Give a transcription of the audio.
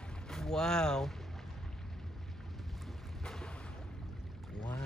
Wow. Wow.